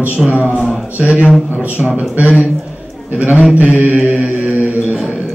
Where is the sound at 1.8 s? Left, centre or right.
Right.